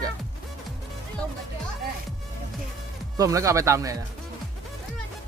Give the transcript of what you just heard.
ต้มแล้วก็เอาไปตำเลยนะ